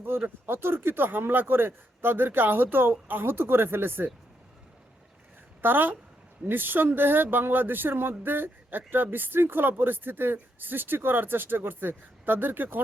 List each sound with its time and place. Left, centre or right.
0.0 s speech: right
5.6 s a woman's voice: right